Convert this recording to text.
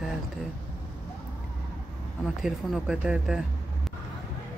Gözəldir. Amma telefon o qədər də.